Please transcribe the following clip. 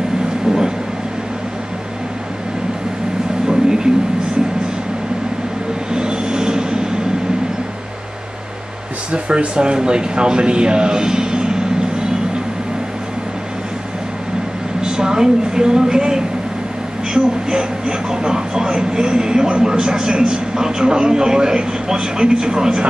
For what? For making sense. This is the first time in like how many Shine, you feeling okay? Sure, yeah, no, I'm fine. Yeah. We're assassins. After all, aren't we, eh? Why should we be surprised if